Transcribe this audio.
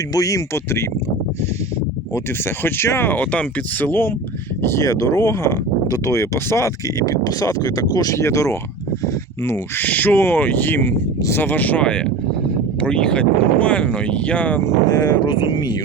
Бо їм потрібно. От і все. Хоча отам під селом є дорога до тої посадки, і під посадкою також є дорога. Ну, що їм заважає проїхати нормально, я не розумію.